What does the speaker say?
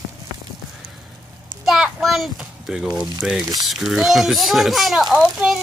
That one. Big old bag of screws. And this one kind of open.